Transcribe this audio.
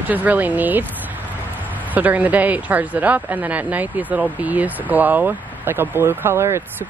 Which is really neat. So during the day it charges it up, and then at night these little bees glow like a blue color. It's super